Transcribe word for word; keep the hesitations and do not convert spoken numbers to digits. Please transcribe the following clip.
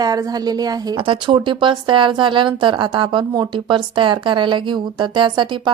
तयार झालेली आहे. आता छोटी पर्स तयार झाल्यानंतर आता आपण मोठी पर्स तयार करायला घेऊ. तर त्यासाठी.